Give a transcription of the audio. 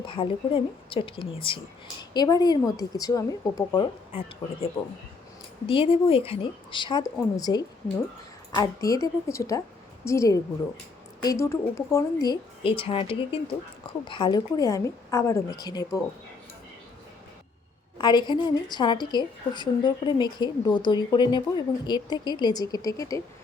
ভালো করে আমি চটকে নিয়েছি। এবার এর মধ্যে কিছু আমি উপকরণ অ্যাড করে দেব। দিয়ে দেব এখানে স্বাদ অনুযায়ী নুন আর দিয়ে দেব কিছুটা জিরের গুঁড়ো। এই দুটো উপকরণ দিয়ে এই ছানাটিকে কিন্তু খুব ভালো করে আমি আবারও মেখে নেব। আর এখানে আমি ছানাটিকে খুব সুন্দর করে মেখে ডো তৈরি করে নেব এবং এর থেকে লেচি কেটে কেটে।